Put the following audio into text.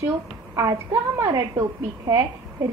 आज का हमारा टॉपिक है।